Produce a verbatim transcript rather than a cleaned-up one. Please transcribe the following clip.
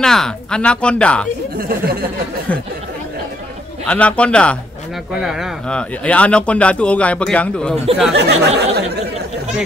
Nah, anaconda. Anaconda. Anaconda lah. Ha, ya, anaconda tu orang yang pegang tu. Besar. Ni.